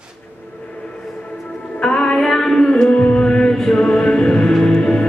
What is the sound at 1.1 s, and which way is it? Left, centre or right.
Music, centre.